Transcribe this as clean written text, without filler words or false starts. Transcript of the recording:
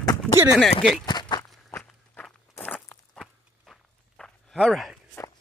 Get in that gate. All right.